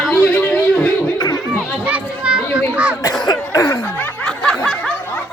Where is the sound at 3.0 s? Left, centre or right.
Left.